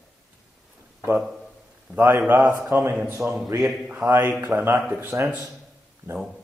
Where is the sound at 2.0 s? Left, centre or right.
Right.